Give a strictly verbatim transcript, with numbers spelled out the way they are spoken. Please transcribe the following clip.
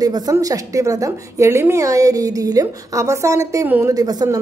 ദിവസം ഷഷ്ടിവ്രതം എളിമയായ രീതിയിലും അവസാനത്തെ മൂന്ന് ദിവസം.